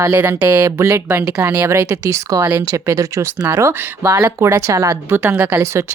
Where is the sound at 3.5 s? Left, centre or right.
Right.